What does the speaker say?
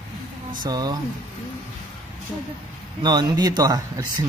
So, no, hindi ito ha. Alisin.